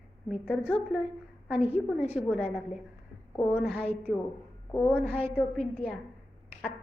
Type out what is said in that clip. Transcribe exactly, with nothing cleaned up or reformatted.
मी तर झोपलोय आणि ही कुणाशी बोलायला लागल्या? कोण हाय त्यो, कोण हाय त्यो पिंट्या?